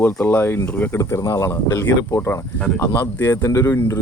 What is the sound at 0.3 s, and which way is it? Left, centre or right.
Speech, left.